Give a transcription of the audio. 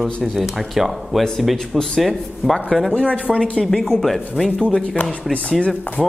Vocês verem. Aqui, ó, USB tipo C, bacana. Um smartphone aqui bem completo. Vem tudo aqui que a gente precisa.